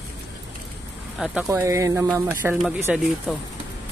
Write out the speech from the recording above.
At ako ay namamasyal mag-isa dito.